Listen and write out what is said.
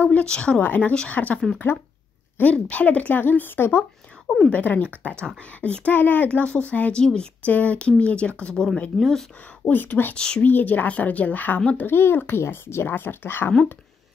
اولا تشحروها. أنا غير شحرتها في المقله، غير بحال درت لها غير نص طيبة، ومن بعد راني قطعتها. زدت على هاد la sauce هادي وزدت كمية ديال القزبر ومعدنوس، وزدت واحد شوية ديال عصير ديال الحامض، غير القياس ديال عصير الحامض.